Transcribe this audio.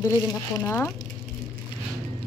Bili din ako na.